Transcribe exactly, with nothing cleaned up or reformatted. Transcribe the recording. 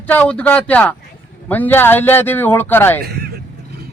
उद्गात्या म्हणजे अहिल्यादेवी होळकर आहेत.